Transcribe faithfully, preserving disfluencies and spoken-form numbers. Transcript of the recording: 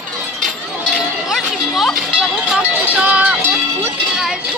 Was ich fragt, warum macht ihr da oft Fußgeräusche?